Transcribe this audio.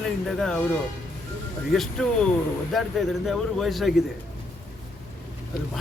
ಇಂದಾಗ ಅವರು ಎಷ್ಟು ಒದ್ದಾಡ್ತಾ ಇದ್ದಾರೆ ಅಂದರೆ, ಅವರು ವಯಸ್ಸಾಗಿದೆ ಅದು.